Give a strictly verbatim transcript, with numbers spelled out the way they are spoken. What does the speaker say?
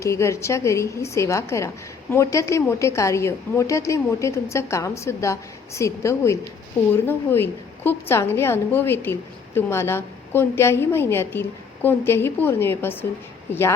की घरच्या घरी ही सेवा करा. मोठ्यातले मोठे कार्य, मोठ्यातले मोठे तुमचं कामसुद्धा सिद्ध होईल, पूर्ण होईल. खूप चांगले अनुभव येतील तुम्हाला. कोणत्याही महिन्यातील कोणत्याही पौर्णिमेपासून या.